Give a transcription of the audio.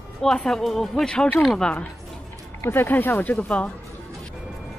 哇塞，我不会超重了吧？我再看一下我这个包。